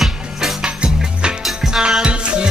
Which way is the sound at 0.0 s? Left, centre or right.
Centre.